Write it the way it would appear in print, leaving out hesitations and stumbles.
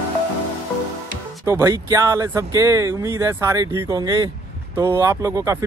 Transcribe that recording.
तो भाई क्या हाल है सबके, उम्मीद है सारे ठीक होंगे। तो आप लोगों का फिर।